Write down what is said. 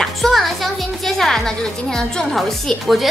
说完了香薰，接下来呢就是今天的重头戏。我觉